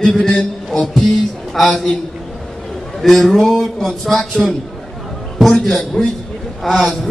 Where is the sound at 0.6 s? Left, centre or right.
Centre.